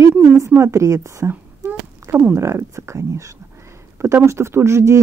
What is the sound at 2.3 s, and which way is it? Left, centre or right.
A woman's voice, right.